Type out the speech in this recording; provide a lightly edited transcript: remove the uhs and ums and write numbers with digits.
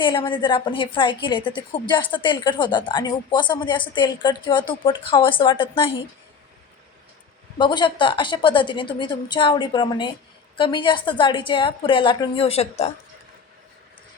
तेलामध्ये जर आपण हे फ्राय केले तर ते खूप जास्त तेलकट होतात आणि उपवासामध्ये असं तेलकट किंवा तुपट खावं असं वाटत नाही. बघू शकता, अशा पद्धतीने तुम्ही तुमच्या आवडीप्रमाणे कमी जास्त जाडीच्या पुऱ्या लाटून घेऊ शकता.